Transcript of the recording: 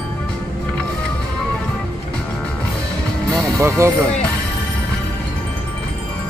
Come on, bust open.